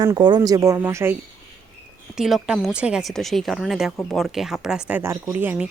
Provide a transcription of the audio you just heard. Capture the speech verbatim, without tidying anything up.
গরম যে বরমশাই তিলকটা মুছে গেছে, তো সেই কারণে দেখো বরকে হাফ রাস্তায় দাঁড় করিয়ে আমি।